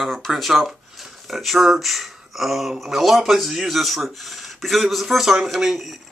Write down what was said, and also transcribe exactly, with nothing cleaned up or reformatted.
Print shop, at church. Um, I mean, a lot of places use this for, because it was the first time, I mean,